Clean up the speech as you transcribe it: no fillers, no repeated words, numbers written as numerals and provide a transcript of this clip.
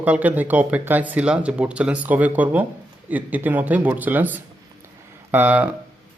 কালকে থেকে অপেক্ষায় ছিলা যে বোর্ড চ্যালেঞ্জ কবে করব। ইতিমধ্যেই বোর্ড চ্যালেঞ্জ।